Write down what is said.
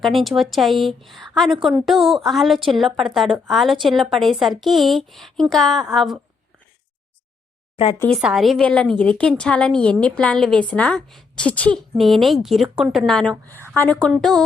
ఎక్కడి నుంచి వచ్చాయి అనుకుంటూ ఆలోచనలో పడతాడు. ఆలోచనలో పడేసరికి ఇంకా ప్రతిసారి వీళ్ళని ఇరికించాలని ఎన్ని ప్లాన్లు వేసినా చిచి నేనే ఇరుక్కుంటున్నాను అనుకుంటూ.